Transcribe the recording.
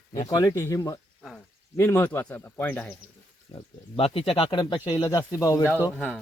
Quality ही main महत्वाचा point आहे. Okay. बाकीच्या काकड्यांपेक्षा हिला जास्ती भाव भेटतो. हा.